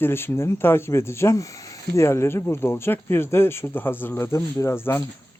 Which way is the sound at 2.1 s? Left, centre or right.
Left.